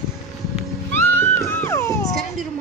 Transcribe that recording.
Sekarang di rumah.